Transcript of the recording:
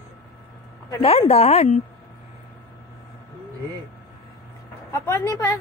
Dahan-dahan. Hindi. Apo ni pa.